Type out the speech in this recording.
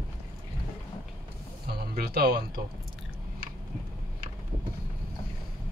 Ambil tau anto.